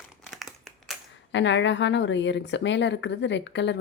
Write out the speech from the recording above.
And அழகான ஒரு earrings. மேலே இருக்கிறது ரெட் கலர்.